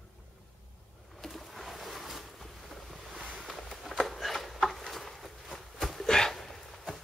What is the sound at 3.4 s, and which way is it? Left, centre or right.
Walk, centre.